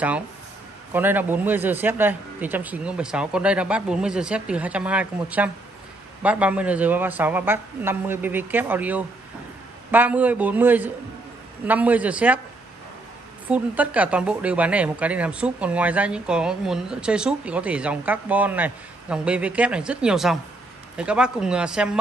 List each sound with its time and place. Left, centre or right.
0.9 s speech: centre
13.5 s speech: centre